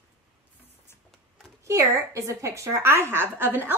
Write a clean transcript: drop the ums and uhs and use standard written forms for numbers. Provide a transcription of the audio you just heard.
Here is a picture I have of an